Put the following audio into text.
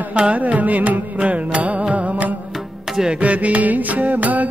ഹരനിൻ പ്രണാമം. ജഗദീശ.